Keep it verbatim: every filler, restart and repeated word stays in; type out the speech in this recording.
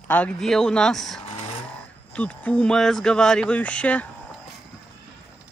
А где у нас тут пума разговаривающая?